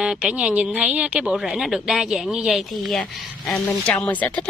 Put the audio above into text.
Cả nhà nhìn thấy cái bộ rễ nó được đa dạng như vậy thì mình trồng mình sẽ thích.